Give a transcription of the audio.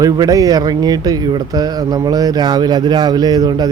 ഇവിടെ ഇറങ്ങിയിട്ട് ഇവിടുത്തെ നമ്മൾ രാവിലെ, അത് രാവിലെ ആയതുകൊണ്ട്.